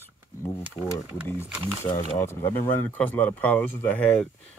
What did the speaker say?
Moving forward with these new size Altimas. I've been running across a lot of problems since I had